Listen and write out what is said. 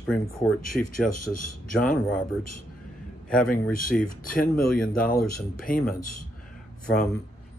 Supreme Court Chief Justice John Roberts, having received $10 million in payments from